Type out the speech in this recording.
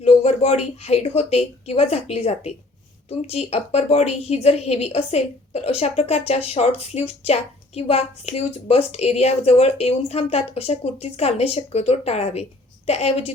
Lower body hide होते किंवा झाकली जाते. तुमची अप्पर बॉडी ही जर हेवी असेल तर अशा प्रकारच्या शॉर्ट स्लीव्सच्या किंवा स्लीव्ज बस्ट एरियाजवळ येऊन थांबतात अशा कुर्तीज घालणे शक्यतो टाळावे. त्याऐवजी.